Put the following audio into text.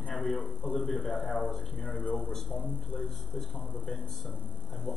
A little bit about how as a community we all respond to these kind of events and what